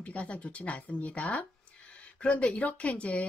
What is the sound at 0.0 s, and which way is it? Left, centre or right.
Speech, left.